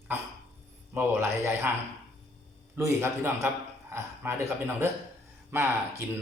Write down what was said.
เอา บ่ไหลใหญ่ห่าง ลุยครับพี่น้องครับมาเด้อครับพี่น้องเด้อมากิน